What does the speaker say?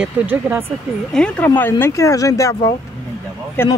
É tudo de graça aqui. Entra, mas nem que a gente dê a volta. Porque não.